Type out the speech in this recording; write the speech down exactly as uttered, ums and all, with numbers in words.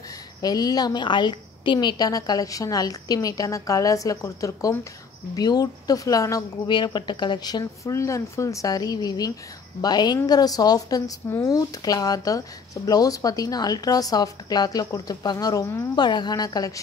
எல்லாமே அல்டிமேட்டான கலெக்ஷன், அல்டிமேட்டான கலர்ஸில் கொடுத்துருக்கோம். பியூட்டிஃபுல்லான குபேரப்பட்டு collection, full and full zari weaving, பயங்கர soft and smooth cloth. So blouse பார்த்தீங்கன்னா அல்ட்ரா சாஃப்ட் கிளாத்தில் கொடுத்துருப்பாங்க. ரொம்ப அழகான கலெக்ஷன்.